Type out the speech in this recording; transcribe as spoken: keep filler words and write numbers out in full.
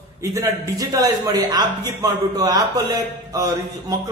ಇದನ್ನ ಡಿಜಿಟಲೈಸ್ ಮಾಡಿ ಆಪ್ ಗಿಪ್ ಮಾಡ್ಬಿಟ್ಟು ಆಪ್ ಅಲ್ಲೇ ಮಕ್ಕಳು.